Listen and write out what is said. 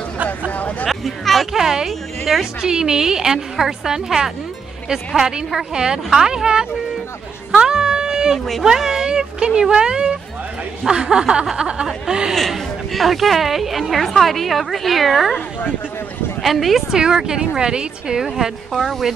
Okay, there's Jeannie, and her son Hatton is patting her head. Hi, Hatton. Hi. Wave. Can you wave? Okay, and here's Heidi over here. And these two are getting ready to head for